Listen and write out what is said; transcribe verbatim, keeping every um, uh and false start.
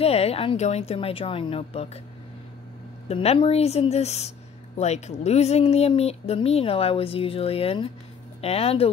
Today, I'm going through my drawing notebook. The memories in this, like losing the, the Mino I was usually in, and